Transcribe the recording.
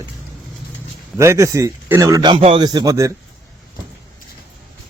যাইতেছি, এনে বলে ডাম পাওয়া গেছে মদের।